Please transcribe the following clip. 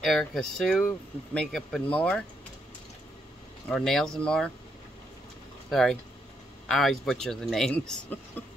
Erica Sue, Makeup and More. Or Nails and More. Sorry. I always butcher the names.